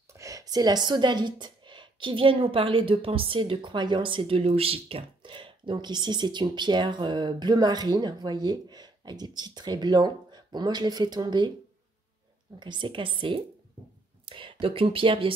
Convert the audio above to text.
C'est la sodalite qui vient nous parler de pensée, de croyance et de logique. Donc ici, c'est une pierre bleu marine, vous voyez, avec des petits traits blancs. Bon, moi, je l'ai fait tomber. Donc, elle s'est cassée. Donc, une pierre, bien